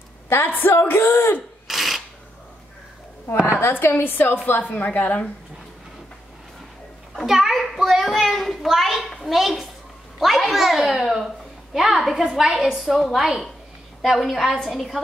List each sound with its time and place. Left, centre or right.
0.3 s a woman's voice: left
1.7 s a sound: centre
3.3 s a woman's voice: left
3.6 s a woman's voice: left
4.6 s a woman's voice: left
7.2 s a child's voice: centre